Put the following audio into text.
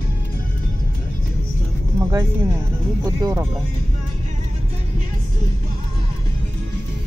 Магазины любо-дорого.